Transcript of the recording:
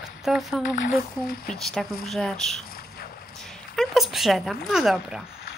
Kto to mógłby kupić taką rzecz? Albo sprzedam, no dobra.